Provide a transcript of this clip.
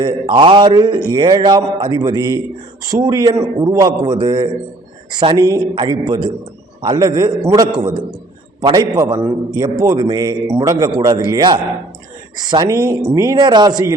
6, 7ஆம் அதிபதி சூரியன் உருவாக்குவது, சனி அழிப்பது அல்லது முடக்குவது. படைப்பவன் எப்போதுமே முடங்கக்கூடாது இல்லையா? சனி மீன ராசியில்.